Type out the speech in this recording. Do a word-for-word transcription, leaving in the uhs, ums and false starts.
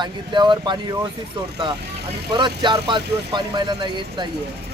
सांगितल्यावर पाणी व्यवस्थित सोडता आणि परत चार पाच दिवस पाणी महिलांना येत नाहीये.